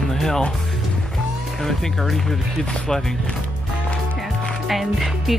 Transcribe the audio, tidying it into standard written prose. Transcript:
On the hill, and I think I already hear the kids sledding. Yeah, and you